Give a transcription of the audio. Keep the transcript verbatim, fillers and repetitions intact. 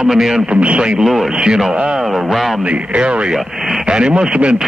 Coming in from Saint Louis, you know, all around the area. And it must have been